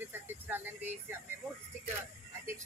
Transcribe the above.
అధ్యక్షురాలని వేసాం మేము డిస్టిక్ అధ్యక్ష.